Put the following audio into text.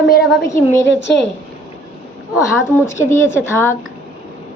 মেয়েরা ভাবে কি মেরেছে, ও হাত মুচকে দিয়েছে, থাক।